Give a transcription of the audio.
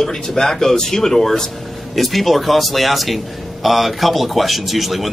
Liberty Tobacco's humidors is people are constantly asking a couple of questions usually.